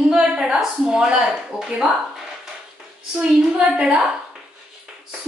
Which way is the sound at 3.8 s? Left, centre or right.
Centre.